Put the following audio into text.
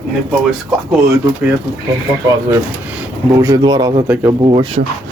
Не повискакували, доки я тут вам показую. Бо вже два рази таке було, що.